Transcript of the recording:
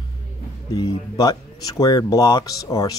The butt squared blocks are